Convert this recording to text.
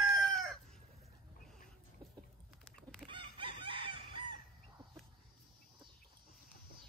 (no speech)